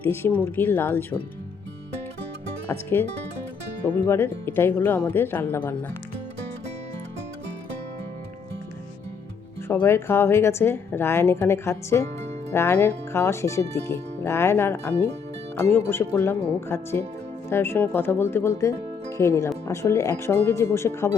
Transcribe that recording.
দেশি মুরগির লাল ঝোল। আজকে রবিবারের এটাই হলো আমাদের রান্না বান্না। সবাইয়ের খাওয়া হয়ে গেছে, রায়ান এখানে খাচ্ছে। রায়ানের খাওয়া শেষের দিকে। রায়ান আর আমিও বসে পড়লাম, ও খাচ্ছে, তার সঙ্গে কথা বলতে বলতে খেয়ে নিলাম। আসলে একসঙ্গে যে বসে খাবো।